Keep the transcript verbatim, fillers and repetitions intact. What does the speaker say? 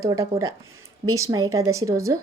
తోటకూర భీష్మ ఏకాదశి రోజు.